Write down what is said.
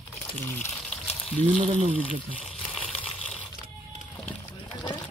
বিভিন্ন ধরনের অভিজ্ঞতা।